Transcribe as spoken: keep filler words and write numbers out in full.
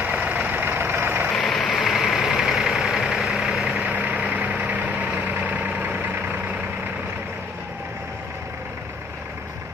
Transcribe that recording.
(no speech)